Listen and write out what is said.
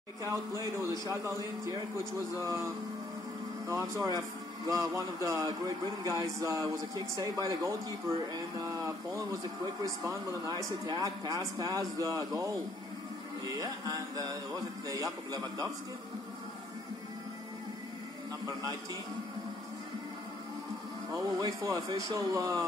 Breakout play. There was a shot by Liam Kirk, which was, no, I'm sorry, one of the Great Britain guys was a kick saved by the goalkeeper, and Poland was a quick response with a nice attack, pass, goal. Yeah, and was it Jakub Lewandowski? Number 19. Well, we'll wait for official.